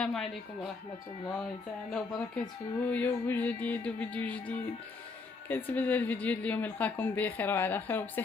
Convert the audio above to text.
السلام عليكم ورحمة الله تعالى وبركاته. يوم جديد وفيديو جديد. كنتمنى الفيديو اليوم يلقاكم بخير وعلى خير وبصحة.